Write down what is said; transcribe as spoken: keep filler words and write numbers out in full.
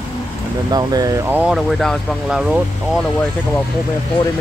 And then down there, all the way down is Bangla Road, all the way take about forty.